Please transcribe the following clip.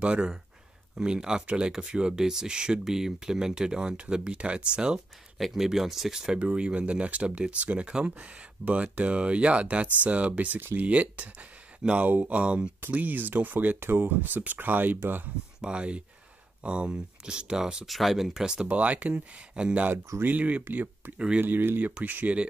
Butter. I mean, after like a few updates, it should be implemented onto the beta itself, like maybe on 6th February when the next update's gonna come. But yeah, that's basically it. Now, please don't forget to subscribe by just subscribe and press the bell icon, and I'd really, really, really, really appreciate it.